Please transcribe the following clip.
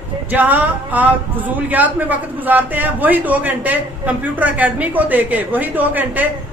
जहां आप फजूलियात में वक्त गुजारते हैं, वही 2 घंटे कंप्यूटर एकेडमी को देके, वही 2 घंटे।